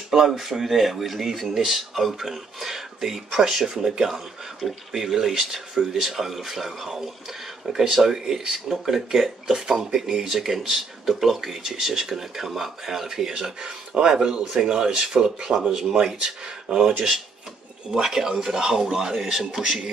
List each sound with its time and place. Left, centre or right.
0.1 s speech: centre
18.0 s speech: centre